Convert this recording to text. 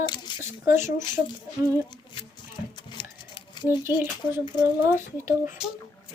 Скажу, щоб недельку забрала свій телефон.